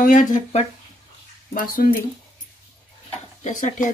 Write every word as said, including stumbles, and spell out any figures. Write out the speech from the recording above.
या झटपट बासुंदी. त्यासाठी.